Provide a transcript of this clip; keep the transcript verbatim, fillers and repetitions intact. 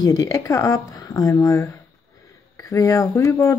Hier die Ecke ab, einmal quer rüber.